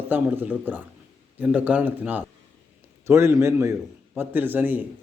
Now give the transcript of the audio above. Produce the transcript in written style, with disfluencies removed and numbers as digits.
10ஆம் இடத்தில் இருக்கிறார் என்ற காரணத்தினால் தொழில் மேன்மையுறும். 10இல் சனி.